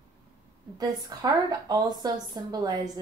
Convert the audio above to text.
This card also symbolizes